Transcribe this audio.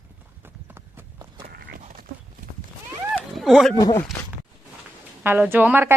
ઓય. હાલો, જો અમારે.